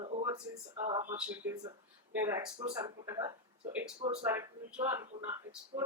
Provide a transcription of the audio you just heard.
Overseas opportunities లేదా exports అనుకుంటా కదా. సో ఎక్స్పోర్ట్స్ వాళ్ళు ఎప్పటి నుంచో అనుకున్న ఎక్స్పోర్ట్.